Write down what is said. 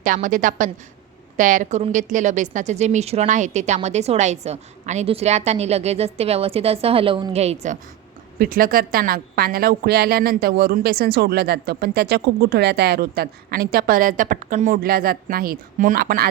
त्यामध्ये आपण तयार करून घेतलेलं बेसनाचं जे मिश्रण आहे ते त्यामध्ये सोडायचं आणि दुसऱ्या हाताने लगेचच ते व्यवस्थित असं हलवून घ्यायचं. पिठलं करताना पाण्याला उकळी आल्यानंतर वरून बेसन सोडलं जातं, पण त्याच्या खूप गुठळ्या तयार होतात आणि त्या बऱ्याचदा पटकन मोडल्या जात नाहीत, म्हणून आपण.